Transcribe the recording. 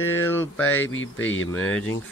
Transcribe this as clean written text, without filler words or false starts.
Little baby bee emerging.